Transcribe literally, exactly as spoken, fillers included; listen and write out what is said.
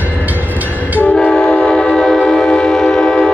(no speech)